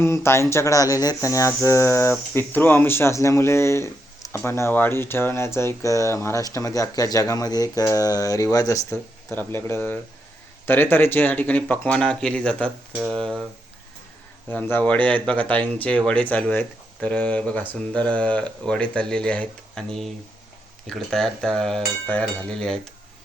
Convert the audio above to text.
ताईंच्याकडे आलेले आहेत आणि आज पितृ अमावस्या असल्यामुळे आपण वाडी ठेवण्याचा एक महाराष्ट्रामध्ये, अख्ख्या जगामध्ये एक रिवाज असतं. तर आपल्याकडं तऱ्हेतऱ्हेचे ह्या ठिकाणी पकवाना केली जातात. समजा वडे आहेत बघा, ताईंचे वडे चालू आहेत. तर बघा, सुंदर वडे तळलेले आहेत आणि इकडे तयार तयार झालेले आहेत.